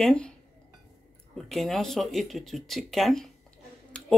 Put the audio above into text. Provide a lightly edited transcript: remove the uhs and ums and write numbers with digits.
You can also eat with your chicken.